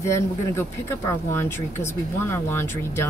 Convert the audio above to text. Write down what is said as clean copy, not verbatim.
Then we're going to go pick up our laundry because we want our laundry done.